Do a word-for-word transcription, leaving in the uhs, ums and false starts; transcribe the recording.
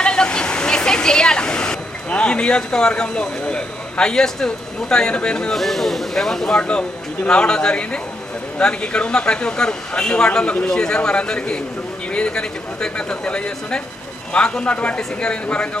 వాళ్ళకి మెసేజ్ చేయాలి. ఈ నియోజకవర్గంలో హైయెస్ట్ నూట ఎనభై ఎనిమిదో బూతు లెవెన్త్ వార్డులో రావడం జరిగింది. దానికి ఇక్కడ ఉన్న ప్రతి ఒక్కరు అన్ని వార్డులలో కృషి చేశారు. వారందరికీ ఈ వేదిక నుంచి కృతజ్ఞతలు తెలియజేస్తూనే, మాకున్నటువంటి సింగరేణి పరంగా.